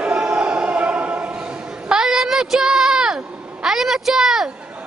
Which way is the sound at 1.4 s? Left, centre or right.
Centre.